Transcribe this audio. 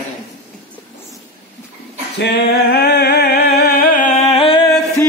Τέθη.